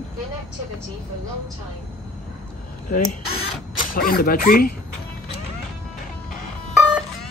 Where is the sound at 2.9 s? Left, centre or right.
Left.